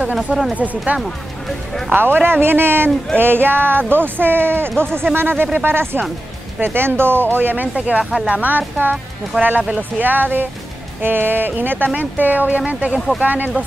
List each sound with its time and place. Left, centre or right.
0.1 s speech: centre
0.9 s speech: right
8.5 s speech: right